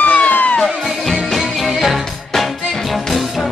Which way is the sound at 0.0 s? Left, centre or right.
Left.